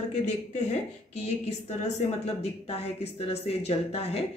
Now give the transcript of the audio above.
करके देखते हैं कि ये किस तरह से मतलब दिखता है, किस तरह से जलता है।